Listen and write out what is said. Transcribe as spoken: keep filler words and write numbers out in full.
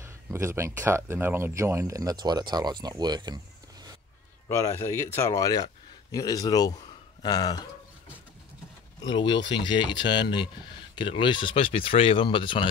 Because it's been cut, they're no longer joined, and that's why that tail light's not working. Righto, so you get the tail light out. You got these little uh, little wheel things here you turn to get it loose. There's supposed to be three of them, but this one